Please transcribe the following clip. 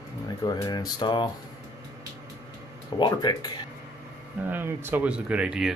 I'm gonna go ahead and install the Waterpik. It's always a good idea